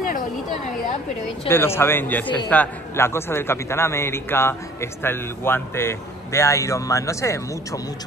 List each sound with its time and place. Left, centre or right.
1.5 s a man's voice: centre